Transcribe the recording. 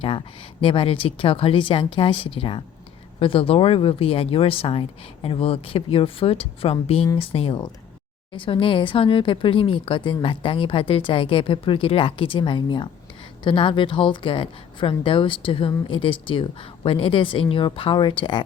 네 발을 지켜 걸리지 않게 하시리라. For the Lord will be at your side and will keep your foot from being snared. 손에 선을 베풀 힘이 있거든 마땅히 받을 자에게 베풀기를 아끼지 말며. Do not withhold good from those to whom it is due when it is in your power to act.